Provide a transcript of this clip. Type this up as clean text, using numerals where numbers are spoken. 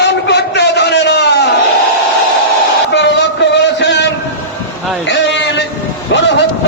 করতে জানে না। আপনারা লক্ষ্য করেছেন, এই গণহত্যা।